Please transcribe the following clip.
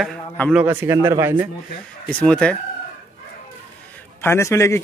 हम लोग का सिकंदर भाई ने स्मूथ है। फाइनेंस मिलेगी।